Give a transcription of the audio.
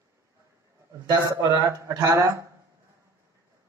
10 और 8 18।